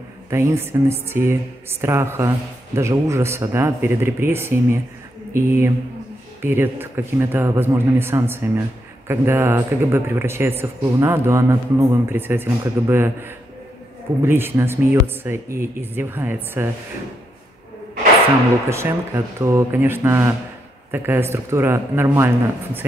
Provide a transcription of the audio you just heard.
таинственности, страха, даже ужаса, да, перед репрессиями и перед какими-то возможными санкциями. Когда КГБ превращается в клоунаду, а над новым председателем КГБ публично смеется и издевается сам Лукашенко, то, конечно, такая структура нормально функционирует.